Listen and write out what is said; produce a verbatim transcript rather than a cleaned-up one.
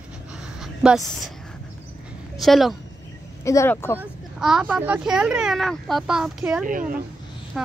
बस चलो इधर रखो। आप पापा खेल रहे हैं ना? पापा आप खेल रहे हैं ना?